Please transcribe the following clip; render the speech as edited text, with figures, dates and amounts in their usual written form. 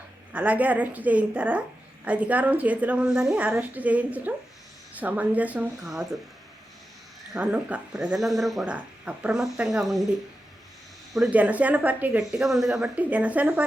అలాగే అరెస్ట్ చేయించారా? అధికారం చేతిలో ఉందని అరెస్ట్ చేయించడం సమంజసం కాదు. కనుక ప్రజలందరూ కూడా అప్రమత్తంగా ఉండి, ఇప్పుడు జనసేన పార్టీ గట్టిగా ఉంది కాబట్టి జనసేన పార్టీ.